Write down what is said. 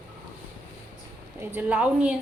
এই যে লাউ নিয়ে।